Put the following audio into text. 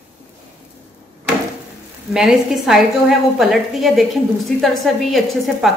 मैंने इसकी साइड जो है वो पलट दी है। देखें दूसरी तरफ से भी अच्छे से पक।